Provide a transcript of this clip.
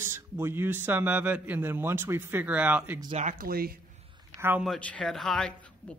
We'll use some of it, and then once we figure out exactly how much head height, we'll